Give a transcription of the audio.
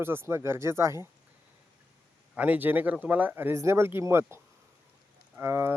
असणं गरजेचं आहे आणि जेणेकरून तुम्हाला रिजनेबल किंमत.